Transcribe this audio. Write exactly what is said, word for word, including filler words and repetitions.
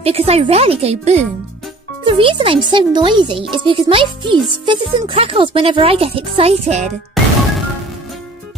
Because I rarely go boom. The reason I'm so noisy is because my fuse fizzes and crackles whenever I get excited.